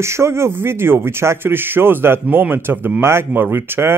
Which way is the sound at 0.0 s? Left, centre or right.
Right.